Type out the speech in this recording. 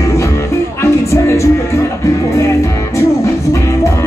I can tell that you're the kind of people that 2, 3, 4.